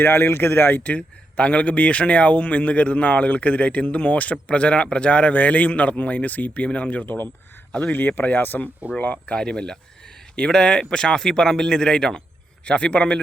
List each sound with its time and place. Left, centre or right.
0.0 s speech: left
0.8 s speech: left
7.0 s speech: left
9.2 s speech: centre